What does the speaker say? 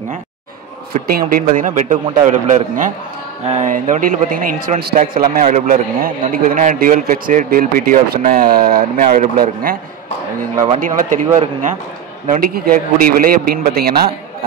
Fitting அப்படின்னு பார்த்தீங்கன்னா பெட்டுக்கு மட்டும் அவைலபிளாக இருக்குங்க. இந்த வண்டியில் பார்த்தீங்கன்னா இன்சூரன்ஸ் டேக்ஸ் எல்லாமே அவைலபிளாக இருக்குங்க. இந்த வண்டிக்கு பார்த்தீங்கன்னா dual clutch, dual PTO option ரெண்டுமே அவைலபிளாக இருக்குங்க. ஓகேங்களா? வண்டி நல்லா தெளிவாக இருக்குங்க. இந்த வண்டிக்கு கேட்கக்கூடிய விலை அப்படின்னு பார்த்தீங்கன்னா